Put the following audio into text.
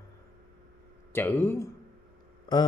Chữ.